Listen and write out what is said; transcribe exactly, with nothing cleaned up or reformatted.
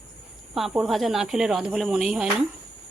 পাঁপড় ভাজা না খেলে রথ বলে মনেই হয় না।